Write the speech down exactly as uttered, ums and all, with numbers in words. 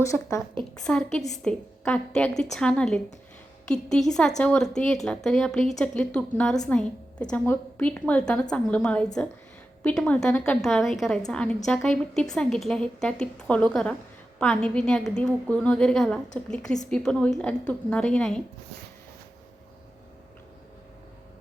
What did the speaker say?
शकता, एकसारखी दिसते, काटे अगदी छान आलेत. कितीही साचा वरती घेतला तरी आपली ही चकली तुटणारच नाही. त्याच्यामुळे पीठ मळताना चांगलं मळायचं, पीठ मळताना कंटाळा नाही करायचा. आणि ज्या काही मी टिप सांगितल्या आहेत त्या टिप फॉलो करा. पाणी बिणी अगदी उकळून वगैरे घाला, चकली क्रिस्पी पण होईल आणि तुटणारही नाही.